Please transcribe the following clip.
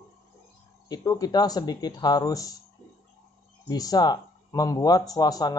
Itu kita sedikit harus bisa membuat suasana.